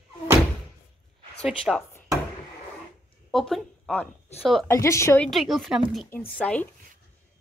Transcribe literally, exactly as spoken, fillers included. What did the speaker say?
Switched off. Open, on. So I'll just show it to you from the inside.